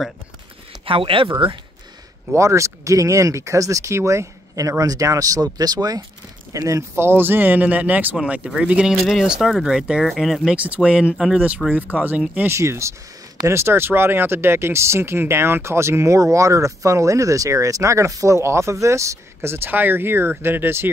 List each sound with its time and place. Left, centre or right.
0.7 s a sound: centre
2.3 s speech: right
6.5 s speech: right
7.0 s speech: right; by 8.9 s centre
9.0 s speech: centre
10.5 s speech: right
12.4 s speech: right
19.5 s speech: right